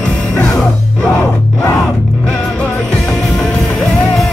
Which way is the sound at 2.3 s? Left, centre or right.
Centre.